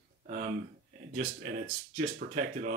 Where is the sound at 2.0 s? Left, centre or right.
Right.